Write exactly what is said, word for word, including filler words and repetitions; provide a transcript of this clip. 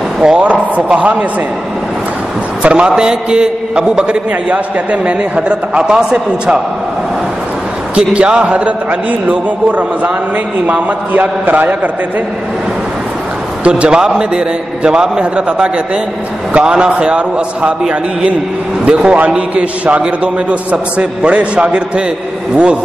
और फ़ुक़हा में से हैं। फरमाते हैं कि अबू बकर इब्न अय्याश कहते हैं मैंने हज़रत अता से पूछा कि क्या हज़रत अली लोगों को रमज़ान में इमामत किया कराया करते थे? तो जवाब में दे रहे हैं, जवाब में हज़रत अता कहते हैं काना ख़यारु अस्हाबी अली, देखो अली के शागिर्दों में जो सबसे बड़े शागिर्द थे वो।